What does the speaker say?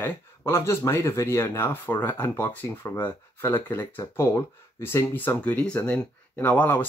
Okay, well, I've just made a video now for an unboxing from a fellow collector, Paul, who sent me some goodies. And then, you know, while I was